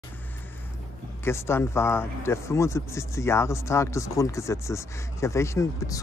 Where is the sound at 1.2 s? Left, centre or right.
Centre.